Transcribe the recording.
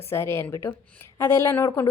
ಸರಿ ಅಂದ್ಬಿಟ್ಟು ಅದೆಲ್ಲ ನೋಡಿಕೊಂಡು.